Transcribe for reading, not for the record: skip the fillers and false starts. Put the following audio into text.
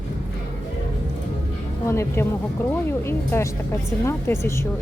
Вони прямого крою і теж така ціна.